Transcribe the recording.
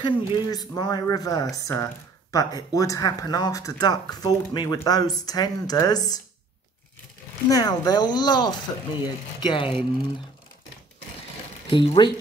Can use my reverser, but it would happen after Duck fooled me with those tenders. Now they'll laugh at me again. He reached